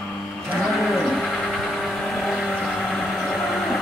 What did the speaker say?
(no speech)